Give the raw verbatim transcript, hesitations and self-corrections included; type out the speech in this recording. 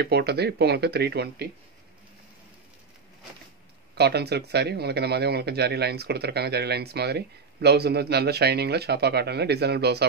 போட்டது இப்போ உங்களுக்கு three twenty. Cotton silk saree உங்களுக்கு இந்த மாதிரி உங்களுக்கு ஜரி லைன்ஸ் கொடுத்துருக்காங்க. ஜரி லைன்ஸ் மாதிரி ப்ளவுஸ் வந்து நல்ல ஷைனிங்கில் சாப்பா காட்டனில் டிசைனர் ப்ளவுஸாக.